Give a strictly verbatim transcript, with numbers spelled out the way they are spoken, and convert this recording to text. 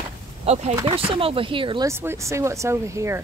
Okay, there's some over here. Let's see what's over here.